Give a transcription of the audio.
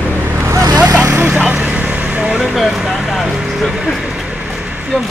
那你要找朱小姐，我那个很难。用。